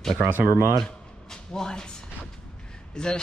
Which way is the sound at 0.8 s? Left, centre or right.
Centre.